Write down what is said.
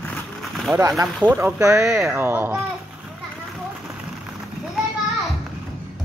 Mỗi đoạn 5 phút, ok. Ồ. Ok, mỗi đoạn 5 phút. Đi lên coi.